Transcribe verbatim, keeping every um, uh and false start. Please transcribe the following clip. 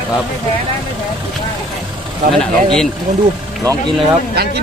ครับ นั่นน่ะลองกิน ลองดู ลองกินเลยครับ การกิน